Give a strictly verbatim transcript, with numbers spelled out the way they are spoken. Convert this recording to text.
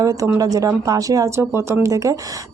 তোমরা যেরকম পাশে আছো প্রথম থেকে।